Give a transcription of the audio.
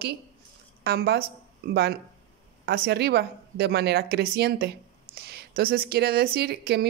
Aquí, ambas van hacia arriba de manera creciente. Entonces quiere decir que mi